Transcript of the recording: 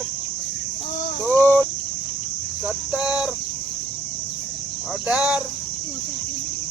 16, 17, 18.